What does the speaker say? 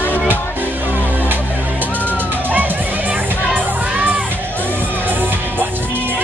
Watch me.